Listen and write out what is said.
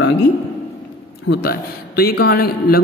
रागी होता है। तो ये कहाँ?